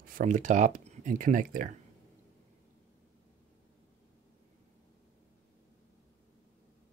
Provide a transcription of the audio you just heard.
from the top and connect there.